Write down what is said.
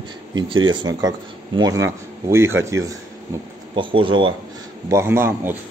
Интересно, как можно выехать из похожего багна. Вот.